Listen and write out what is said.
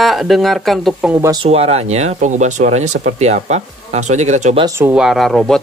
Dengarkan untuk pengubah suaranya. Pengubah suaranya seperti apa? Langsung aja kita coba suara robot.